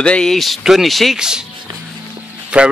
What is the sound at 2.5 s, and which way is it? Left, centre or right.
Speech, right.